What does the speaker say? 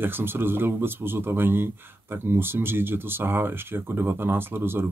Jak jsem se dozvěděl vůbec o zotavení, tak musím říct, že to sahá ještě jako 19 let dozadu.